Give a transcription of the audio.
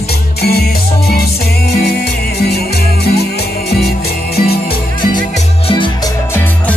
¿Qué sucede?